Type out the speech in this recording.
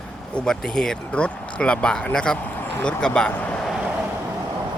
อุบัติเหตุรถกระบะนะครับ รถกระบะ